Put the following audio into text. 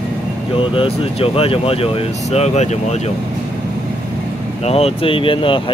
有的是9块9毛9，有12块9毛9。然后这一边呢还。